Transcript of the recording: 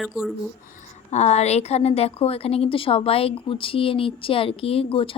করব। আর এখানে দেখো, এখানে কিন্তু সবাই গুছিয়ে নিচ্ছে আর কি, গোছা।